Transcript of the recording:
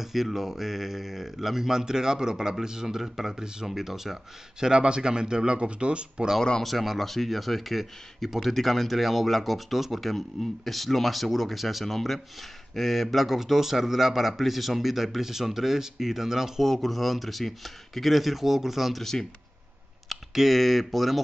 Decirlo, la misma entrega, pero para PlayStation 3, para PlayStation Vita. O sea, será básicamente Black Ops 2, por ahora vamos a llamarlo así, ya sabéis que hipotéticamente le llamo Black Ops 2 porque es lo más seguro que sea ese nombre. Black Ops 2 saldrá para PlayStation Vita y PlayStation 3 y tendrá un juego cruzado entre sí. ¿Qué quiere decir juego cruzado entre sí? Que podremos